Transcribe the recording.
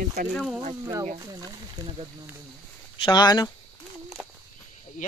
Tignan mo, ang lawak niya, no? Sinagad ng doon. Siya nga ano?